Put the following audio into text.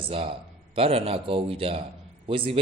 စ ပရဏကောဝိဒ ဝိသိပိ